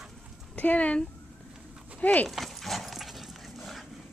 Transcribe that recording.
Tannen. Hey.